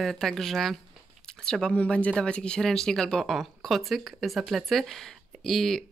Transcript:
Także trzeba mu będzie dawać jakiś ręcznik albo o, kocyk za plecy i